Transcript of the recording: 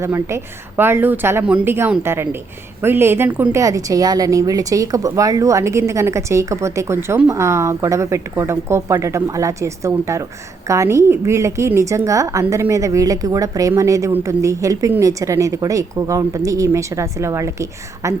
అంటే వాళ్ళు చాలా మొండిగా ఉంటారండి. వీళ్ళు ఏదనుకుంటే అది చేయాలని, వాళ్ళు అలిగింది కనుక చేయకపోతే కొంచెం గొడవ పెట్టుకోవడం, కోప్పడటం అలా చేస్తూ ఉంటారు. కానీ వీళ్ళకి నిజంగా అందరి మీద వీళ్ళకి కూడా ప్రేమ అనేది ఉంటుంది. హెల్పింగ్ నేచర్ అనేది కూడా ఎక్కువగా ఉంటుంది ఈ మేషరాశిలో వాళ్ళకి.